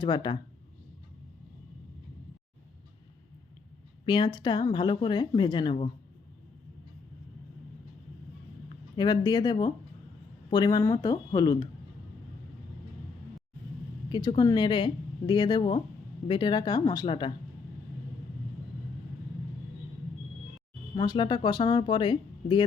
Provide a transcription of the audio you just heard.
বাটা। পেঁয়াজটা ভালো করে ভেজে নেব। এবার দিয়ে দেব পরিমাণ মতো হলুদ। কিছুক্ষণ নেড়ে দিয়ে দেব বেটে রাখা মশলাটা। মশলাটা কষানোর পরে দিয়ে